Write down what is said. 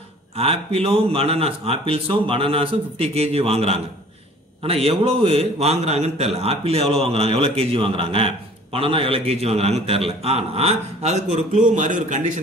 ஆப்பிளும் bananas, ஆப்பிள்ஸும் பனானாஸும் 50 KG வாங்குறாங்க. ஆனால் எவ்வளவு வாங்குறாங்கன்னு தெரில. ஆப்பிள் எவ்வளோ வாங்குறாங்க, எவ்வளோ கேஜி வாங்குறாங்க, பனானா எவ்வளோ கேஜி வாங்குறாங்கன்னு தெரில. ஆனால் அதுக்கு ஒரு க்ளூ மாதிரி ஒரு கண்டிஷன்.